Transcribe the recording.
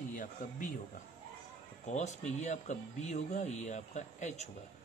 ये आपका बी होगा, तो कॉस में ये आपका बी होगा, ये आपका एच होगा।